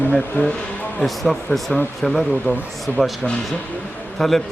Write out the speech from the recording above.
Kıymetli Esnaf ve Sanatkarlar Odası Başkanımızın talep.